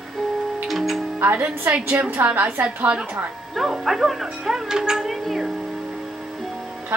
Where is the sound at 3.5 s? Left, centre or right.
Centre.